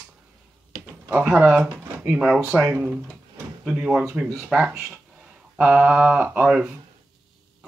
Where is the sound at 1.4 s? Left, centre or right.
Right.